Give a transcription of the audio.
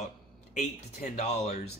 $8 to $10.